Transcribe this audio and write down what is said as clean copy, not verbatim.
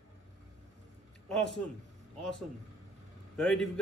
Awesome, awesome. Very difficult.